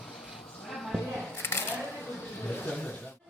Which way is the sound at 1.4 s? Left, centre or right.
Left.